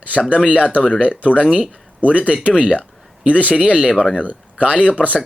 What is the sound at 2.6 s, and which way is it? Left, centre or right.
Speech, left.